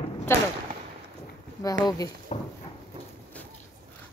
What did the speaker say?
चलो वह हो गई।